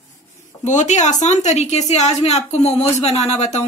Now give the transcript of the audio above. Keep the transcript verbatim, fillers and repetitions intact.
बहुत ही आसान तरीके से आज मैं आपको मोमोज बनाना बताऊं।